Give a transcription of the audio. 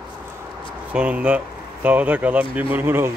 Sonunda tavada kalan bir mırmır oldu.